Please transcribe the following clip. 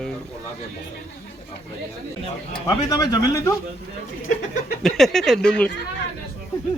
ભાભી, તમે જમી લીધું? ડુંગળી.